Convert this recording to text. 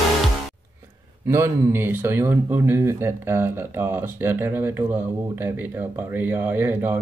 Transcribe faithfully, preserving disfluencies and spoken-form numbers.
Nonni, se on Junnu nyt täällä taas ja tervetuloa uuteen videopariin ja aiheena on.